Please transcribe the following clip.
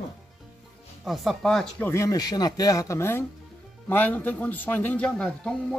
Essa parte que eu vinha mexer na terra também, mas não tem condições nem de andar, de tão